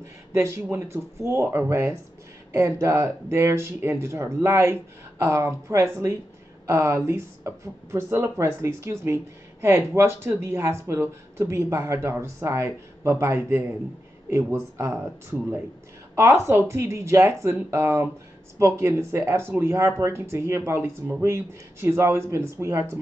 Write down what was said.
That she went into full arrest, and there she ended her life. Priscilla Presley, excuse me, had rushed to the hospital to be by her daughter's side, but by then it was too late. Also, T.D. Jackson spoke in and said, absolutely heartbreaking to hear about Lisa Marie. She has always been a sweetheart to